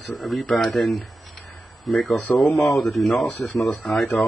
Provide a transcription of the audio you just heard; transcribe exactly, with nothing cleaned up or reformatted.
Wie bei den Megasoma oder Dynastes, dass man das Ei da